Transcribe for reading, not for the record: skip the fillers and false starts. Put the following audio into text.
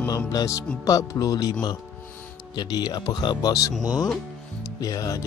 1945. Jadi apa khabar semua? Ya.